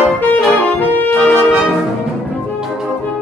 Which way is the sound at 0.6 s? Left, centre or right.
Left.